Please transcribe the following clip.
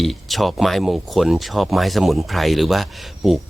ชอบไม้มงคล ชอบไม้สมุนไพรหรือว่าปลูก